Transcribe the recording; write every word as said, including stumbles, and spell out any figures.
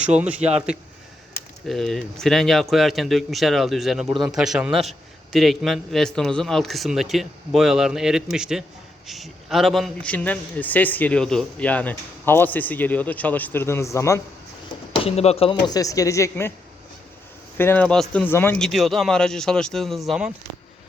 Olmuş ya artık e, fren yağı koyarken dökmüşler herhalde üzerine. Buradan taşanlar direktmen Vestonuzun alt kısımdaki boyalarını eritmişti. Arabanın içinden ses geliyordu, yani hava sesi geliyordu çalıştırdığınız zaman. Şimdi bakalım o ses gelecek mi? Frene bastığınız zaman gidiyordu ama aracı çalıştırdığınız zaman.